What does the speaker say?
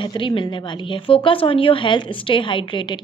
बेहतरी मिलने वाली है। Focus on your health, stay hydrated.